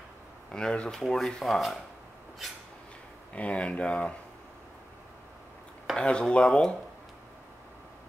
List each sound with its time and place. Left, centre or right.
0.5 s speech: centre
1.0 s rub: centre
3.3 s speech: left
5.9 s speech: centre